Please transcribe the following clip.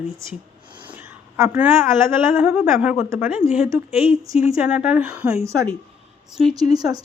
নিচ্ছি। আপনারা আলাদা আলাদাভাবে ব্যবহার করতে পারেন, যেহেতু এই chilli চানাটার, sorry, sweet chilli sauce.